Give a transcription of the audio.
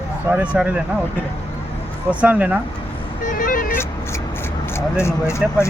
సరే సరేలేనా, వద్దులే, వస్తానులేనా. అదే నువ్వైతే 10.